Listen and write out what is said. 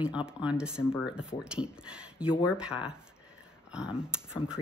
Up on December the 14th. Your path from